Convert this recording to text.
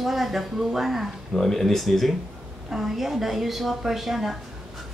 The flu one ah. No, I mean any sneezing? Yeah, the usual person.